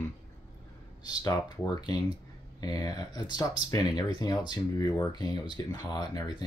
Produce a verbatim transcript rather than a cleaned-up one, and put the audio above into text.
Stopped working, and it stopped spinning. Everything else seemed to be working. It was getting hot and everything.